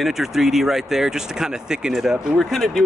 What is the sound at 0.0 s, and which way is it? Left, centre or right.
Speech, centre.